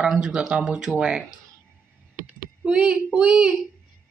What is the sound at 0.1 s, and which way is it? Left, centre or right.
Speech, centre.